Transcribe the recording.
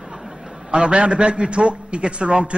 On a roundabout you talk, he gets the wrong turn.